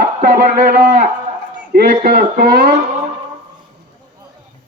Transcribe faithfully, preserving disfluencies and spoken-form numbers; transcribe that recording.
हप्ता भरलेला एकच दोन.